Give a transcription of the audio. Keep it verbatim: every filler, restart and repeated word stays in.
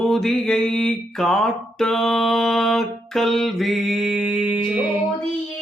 ஜோதியை காட்டா கல்வி. ஜோதியை.